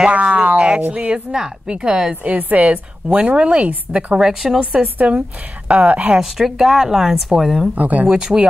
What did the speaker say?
Wow. Actually, it's not, because it says when released, the correctional system has strict guidelines for them, which we